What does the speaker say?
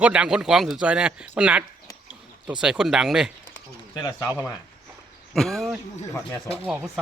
คนดังคนของสุดซอยนะมันหนัก ต้องใส่คนดังเลย ใช่ละสาวพม่า เอ้ยหอดแม่สอด บอกผู้